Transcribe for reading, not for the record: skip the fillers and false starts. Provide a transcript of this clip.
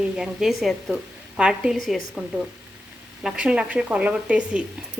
Enjoy చేస్తూ పార్టీలు చేసుకుంటూ లక్షలు లక్షలు కొల్లగొట్టేసి.